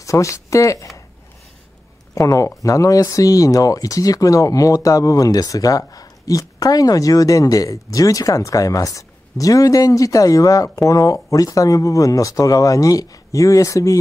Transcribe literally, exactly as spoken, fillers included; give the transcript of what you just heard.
そして、このナノエスイーの一軸のモーター部分ですが、いっかいの充電でじゅうじかん使えます。充電自体はこの折りたたみ部分の外側にユーエスビー。